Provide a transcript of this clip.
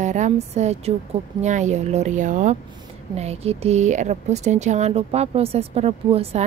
Garam secukupnya ya, Lur, ya. Nah, iki direbus dan jangan lupa proses perebusan.